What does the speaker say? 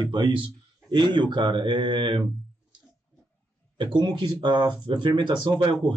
IPA, isso. Ale, cara, é como que a fermentação vai ocorrer.